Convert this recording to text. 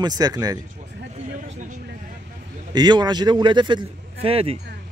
من ساكنة هذه؟ هي وراجلها وولادها في هذه.